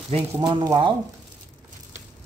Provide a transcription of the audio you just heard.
Vem com manual.